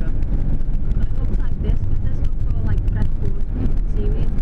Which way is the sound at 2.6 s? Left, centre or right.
Centre.